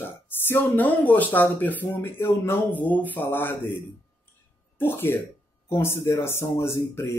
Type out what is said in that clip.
Se eu não gostar do perfume, eu não vou falar dele. Por quê? Consideração às empresas.